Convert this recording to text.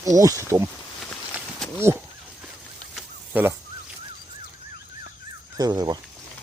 อู้ ตม อู้ ใช่ละ ใช่ปะ ใช่ปะ